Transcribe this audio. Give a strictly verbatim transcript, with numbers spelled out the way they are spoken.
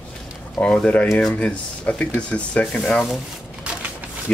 All That I Am, his, I think this is his second album.